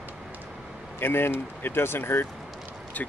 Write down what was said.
And then it doesn't hurt to